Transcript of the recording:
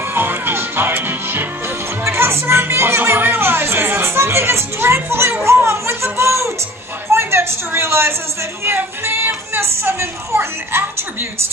The customer immediately realizes that something is dreadfully wrong with the boat. Poindexter realizes that he may have missed some important attributes.